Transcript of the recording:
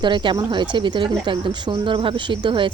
ভিতরে কেমন হয়েছে, ভিতরে কিন্তু একদম সুন্দরভাবে সিদ্ধ হয়েছে।